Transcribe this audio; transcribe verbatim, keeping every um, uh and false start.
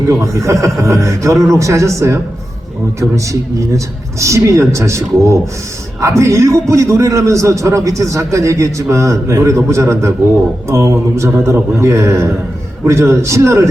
존경합니다. 네. 결혼 혹시 하셨어요? 어, 결혼 십이 년 차입니다. 십이 년 차시고 앞에 일곱 분이 노래를 하면서 저랑 밑에서 잠깐 얘기했지만 네. 노래 너무 잘한다고. 어, 너무 잘하더라고요. 예. 네. 우리 저 신라를.